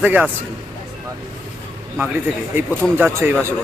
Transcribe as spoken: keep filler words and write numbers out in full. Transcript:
থেকে আসছেন? মাগড়ি থেকে। এই প্রথম যাচ্ছে এই বাসে?